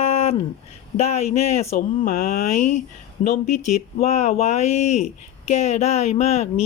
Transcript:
าน ได้แน่สมหมาย นมพิจิตรว่าไว้ แก้ได้มากมี